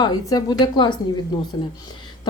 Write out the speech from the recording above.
І це буде класні відносини.